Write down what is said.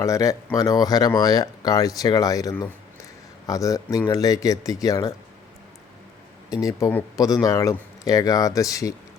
വളരെ മനോഹരമായ കാഴ്ചകളായിരുന്നു. അത് നിങ്ങളിലേക്ക് എത്തിക്കുകയാണ്. ഇനിയിപ്പോൾ 30 നാളും ഏകാദശി.